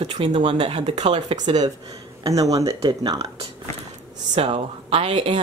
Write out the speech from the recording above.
Between the one that had the color fixative and the one that did not. So I